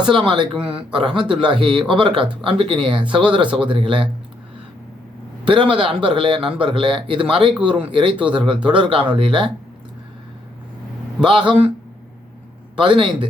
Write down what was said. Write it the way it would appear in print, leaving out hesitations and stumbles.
அஸ்ஸலாமு அலைக்கும் வரஹ்மத்துல்லாஹி வபரகாத்து. அன்பிக்கினிய சகோதர சகோதரிகளே, பிரமத அன்பர்களே, நண்பர்களே, இது மறை கூறும் இறை தூதர்கள் தொடர் காணொலியில் பாகம் 15.